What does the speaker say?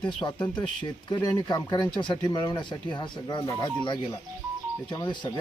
ते स्वातंत्र्य शेतकरी आणि कामगारांच्यासाठी मिळवण्यासाठी हा सगळा लढा दिला गेला. त्याच्यामध्ये सगळ्या.